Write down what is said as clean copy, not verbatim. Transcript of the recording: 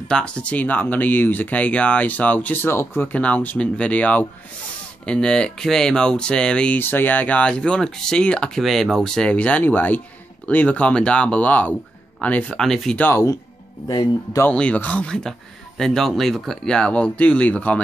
That's the team that I'm going to use, okay, guys? So just a little quick announcement video in the career mode series. So yeah, guys, if you want to see a career mode series anyway, leave a comment down below. And if you don't, then don't leave a comment. Then don't leave a, yeah, well, do leave a comment.